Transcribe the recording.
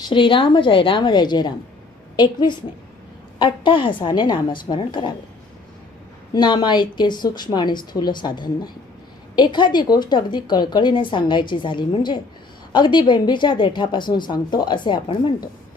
श्रीराम जय राम जय जय राम. 21 मे. अट्टाहासाने नामस्मरण करावे. नामा इतके सूक्ष्म आणि स्थूल साधन नाही. एखादी गोष्ट अगदी कळकळीने सांगायची झाली म्हणजे अगदी बेंबीच्या देठापासून सांगतो असे आपण म्हणतो.